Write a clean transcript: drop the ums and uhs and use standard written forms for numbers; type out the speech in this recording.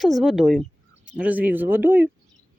З водою. Розвів з водою.